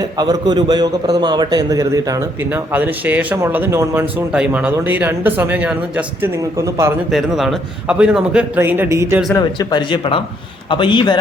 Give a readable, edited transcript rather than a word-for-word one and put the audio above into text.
അവർക്കൊരു ഉപയോഗപ്രദമാവട്ടെ എന്ന് കരുതിയിട്ടാണ്. പിന്നെ അതിന് ശേഷമുള്ളത് നോൺ മൺസൂൺ ടൈമാണ്. അതുകൊണ്ട് ഈ രണ്ട് സമയം ഞാനൊന്ന് ജസ്റ്റ് നിങ്ങൾക്കൊന്ന് പറഞ്ഞു തരുന്നതാണ്. അപ്പോൾ ഇനി നമുക്ക് ട്രെയിനിന്റെ ഡീറ്റെയിൽസിനെ വെച്ച് പരിചയപ്പെടാം. അപ്പോൾ ഈ